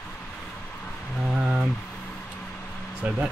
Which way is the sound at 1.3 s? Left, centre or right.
Centre.